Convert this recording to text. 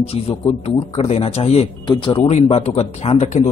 चीजों को दूर कर देना चाहिए। तो जरूर इन बातों का ध्यान रखें।